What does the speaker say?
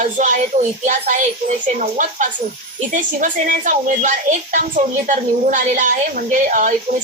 जो आहे तो इतिहास आहे. 1990 पासून इथे शिवसेनेचा उमेदवार एक टर्म सोडली तर निवडून आलेला आहे. म्हणजे 1900.